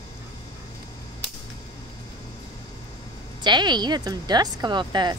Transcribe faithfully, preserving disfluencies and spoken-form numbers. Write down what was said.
Dang, you had some dust come off that.